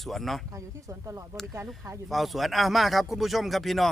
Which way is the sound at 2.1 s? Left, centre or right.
Centre.